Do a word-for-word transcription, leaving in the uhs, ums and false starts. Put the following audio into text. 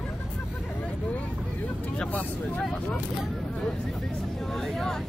Já passou, já passou. É legal.